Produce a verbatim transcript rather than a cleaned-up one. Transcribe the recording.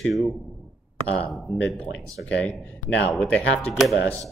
Two um, midpoints, okay? Now, what they have to give us